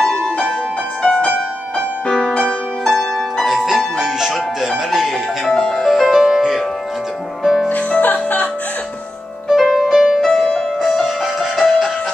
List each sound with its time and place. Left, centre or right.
0.0 s music: centre
2.9 s harp: centre
3.4 s music: centre
5.5 s music: centre
5.9 s music: centre
7.7 s music: left
9.5 s music: centre